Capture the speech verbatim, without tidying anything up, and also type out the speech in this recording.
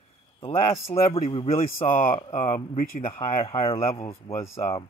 The last celebrity we really saw um, reaching the higher, higher levels was um,